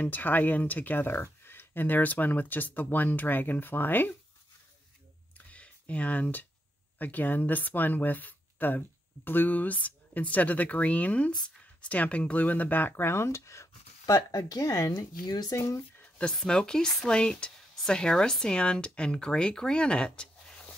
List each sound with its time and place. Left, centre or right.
0.0 s speech: left
1.4 s speech: left
5.5 s a sound: left
7.0 s speech: left
14.1 s speech: left
16.0 s a sound: left
16.3 s speech: centre